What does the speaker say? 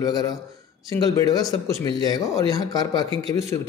वगैरह, single bed वगैरह सब कुछ मिल जाएगा। और यहाँ कार पार्किंग की भी सुविधा।